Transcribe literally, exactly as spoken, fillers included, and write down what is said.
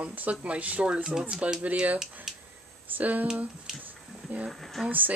It's like my shortest Let's Play video. So, yeah, I'll see.